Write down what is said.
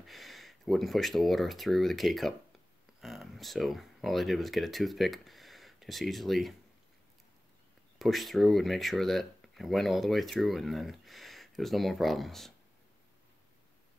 It wouldn't push the water through the K-cup. So all I did was get a toothpick, just easily push through and make sure that it went all the way through, and then there was no more problems.